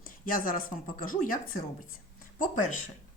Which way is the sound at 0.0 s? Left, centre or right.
Left.